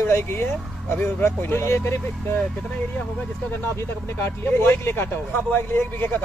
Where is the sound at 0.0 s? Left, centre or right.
Left.